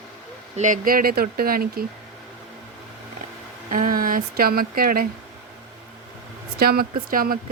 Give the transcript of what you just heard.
Leg എവിടെ? തൊട്ട് കാണിക്ക്. സ്റ്റൊമക്ക് എവിടെ? Stomach, stomach.